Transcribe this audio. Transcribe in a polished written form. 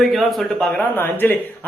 வைக்கலாம்னு சொல்லிட்டு பாக்குறான் அந்த அஞ்சலி.